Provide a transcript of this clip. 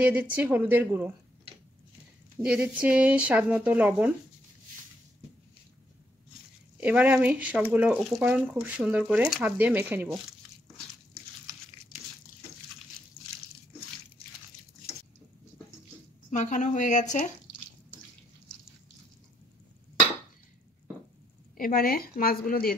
দিয়ে দিচ্ছি হলুদের গুঁড়ো, দিয়ে দিচ্ছি স্বাদ মতো লবণ। এবারে আমি সবগুলো উপকরণ খুব সুন্দর করে হাত দিয়ে মেখে নিব। মাখানো হয়ে গেছে। এবারে মাছগুলো দিয়ে